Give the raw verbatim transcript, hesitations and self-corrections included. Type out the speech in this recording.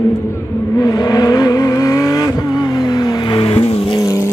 (no speech)